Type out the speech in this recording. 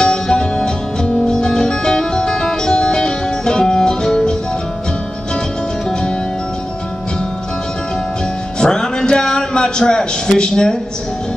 Frowning down at my trash fishnets.